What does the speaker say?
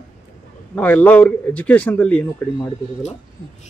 ನಾವೆಲ್ಲ ಅವ್ರಿಗೆ ಎಜುಕೇಷನ್ದಲ್ಲಿ ಏನೂ ಕಡಿಮೆ ಮಾಡಿಕೊಡೋದಿಲ್ಲ.